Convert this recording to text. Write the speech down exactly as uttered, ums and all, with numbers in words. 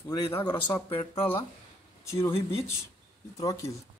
Furei lá, agora só aperto pra lá, tiro o rebite e troco ele.